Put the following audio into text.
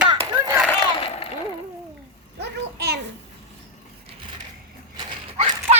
Dudu N. Dudu N.